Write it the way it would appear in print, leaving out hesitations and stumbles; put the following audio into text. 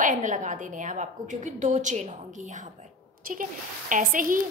N लगा देने हैं अब आपको, क्योंकि दो चेन होंगी यहाँ पर, ठीक है। ऐसे ही।